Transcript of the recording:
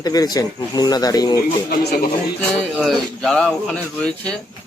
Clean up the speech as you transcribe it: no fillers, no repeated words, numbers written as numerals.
পেরেছেন মুন্নাদার এই মুহূর্তে? এই মুহূর্তে যারা ওখানে রয়েছে।